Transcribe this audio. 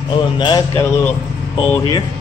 Other than that, it's got a little hole here.